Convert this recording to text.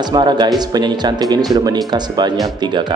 Asmara guys, penyanyi cantik ini sudah menikah sebanyak 3 kali.